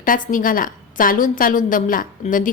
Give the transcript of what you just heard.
एकटाच निघाला. चालून चालून दमला. नदी.